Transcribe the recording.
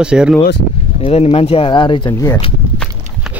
हेर्नुहोस्, यता नि मान्छे आएर रहेछन् कि।